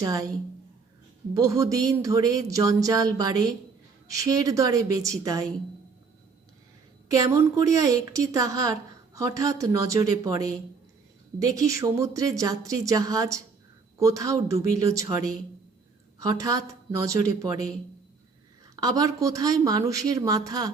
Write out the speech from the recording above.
চাই। বহুদিন ধরে জঞ্জাল বাড়ে, সের দরে বেচি তাই। কেমন করিয়া একটি তাহার হঠাৎ নজরে পড়ে, দেখি সমুদ্রে যাত্রী জাহাজ কোথাও ডুবিল ঝড়ে, হঠাৎ নজরে পড়ে। আবার কোথায় মানুষের মাথা।